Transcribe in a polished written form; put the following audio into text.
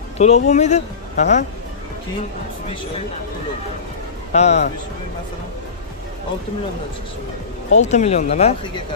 To'lov bo'lmaydi? Aha. Keyin 35 oy to'lov. Ha. 35 oy masalan 6 milliondan chiqishi mumkin. 6 milliondan, ha? Narxiga.